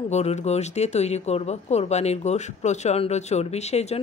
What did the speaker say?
গরুর গোশ দিয়ে তৈরি করব। কোরবানির গোশ প্রচণ্ড চর্বি, সেই জন্য।